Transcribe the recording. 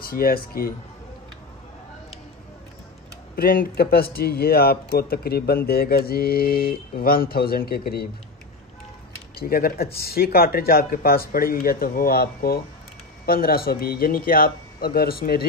अच्छी है इसकी प्रिंट कैपेसिटी, ये आपको तकरीबन देगा जी 1000 के करीब, ठीक है। अगर अच्छी कार्ट्रिज आपके पास पड़ी हुई है तो वो आपको 1500 भी, यानी कि आप अगर उसमें।